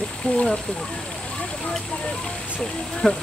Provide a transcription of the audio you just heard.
こうやってる。そう。